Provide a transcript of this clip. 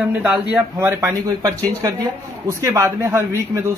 हमने डाल दिया, हमारे पानी को एक बार चेंज कर दिया। उसके बाद में हर वीक में दोस्तों।